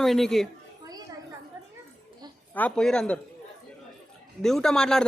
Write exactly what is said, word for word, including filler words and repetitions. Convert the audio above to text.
నీకు. పోయిరు అందరు, దిగుతా మాట్లాడదాం.